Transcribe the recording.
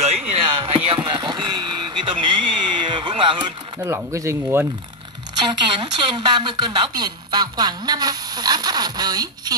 Đấy thì là anh em có cái tâm lý vững vàng hơn. Nó lỏng cái dây nguồn. Chứng kiến trên 30 cơn bão biển và khoảng 50 áp thấp nhiệt đới khi.